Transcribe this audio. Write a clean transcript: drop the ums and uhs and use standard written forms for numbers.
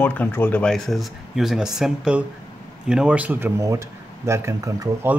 Remote control devices using a simple universal remote that can control all.